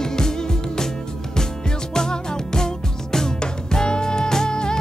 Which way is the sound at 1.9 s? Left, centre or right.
Centre.